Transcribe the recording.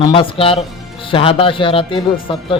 नमस्कार. शहादा शहरातील सप्त.